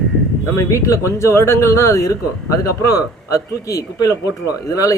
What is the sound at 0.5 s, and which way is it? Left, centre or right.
Speech, left.